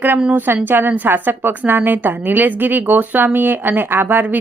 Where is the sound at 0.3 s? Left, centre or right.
Right.